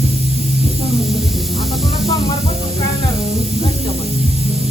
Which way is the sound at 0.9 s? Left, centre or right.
Centre.